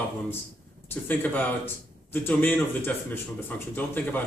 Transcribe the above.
Problems to think about the domain of the definition of the function. Don't think about